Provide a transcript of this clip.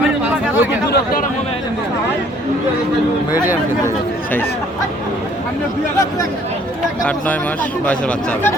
Medium কিন্তু size, 8-9 মাস বয়সের বাচ্চা হবে।